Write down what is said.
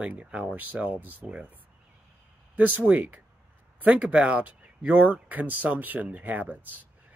Ourselves with. This week, think about your consumption habits.